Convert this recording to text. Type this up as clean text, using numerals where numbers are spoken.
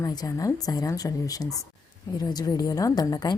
My channel Sairam solutions. ఈరోజు వీడియోలో దొండకాయ.